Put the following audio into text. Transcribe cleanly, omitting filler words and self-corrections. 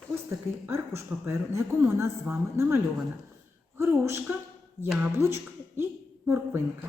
Ось такий аркуш паперу, на якому у нас з вами намальована грушка, яблучко і морквинка.